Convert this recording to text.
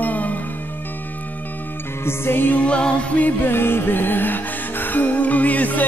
Say you love me, baby. Oh, you say.